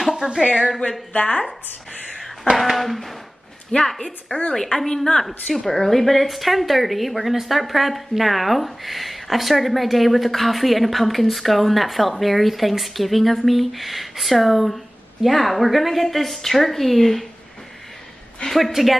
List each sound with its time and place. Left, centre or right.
0.1 s speech: right
1.1 s speech: left
2.5 s speech: centre
3.7 s a woman's voice: left
4.3 s speech: left
4.7 s a woman's voice: centre
18.7 s speech: centre